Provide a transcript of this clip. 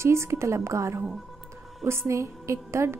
चीज़ की तलबगार हो। उसने एक दर्द।